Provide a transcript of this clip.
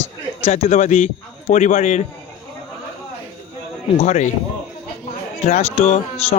জাতীয়তাবাদী পরিবারের ঘরে। রাষ্ট্র।